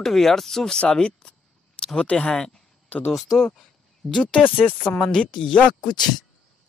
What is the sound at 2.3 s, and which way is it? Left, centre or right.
Speech, centre.